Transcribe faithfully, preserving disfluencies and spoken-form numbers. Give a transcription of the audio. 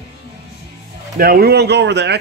Now, we won't go over the